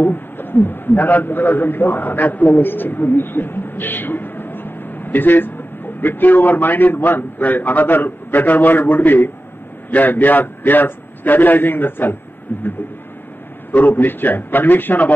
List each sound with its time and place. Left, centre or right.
0.0 s a man's voice: left
13.7 s a man's voice: left